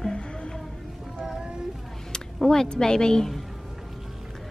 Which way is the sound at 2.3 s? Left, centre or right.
Centre.